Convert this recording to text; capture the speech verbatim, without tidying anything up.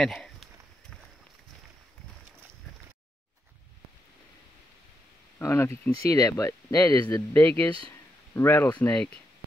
I don't know if you can see that, but that is the biggest rattlesnake.